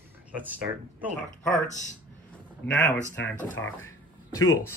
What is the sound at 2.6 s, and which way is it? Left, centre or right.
Speech, left.